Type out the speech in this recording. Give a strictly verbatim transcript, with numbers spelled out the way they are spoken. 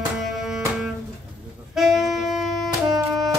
(no speech)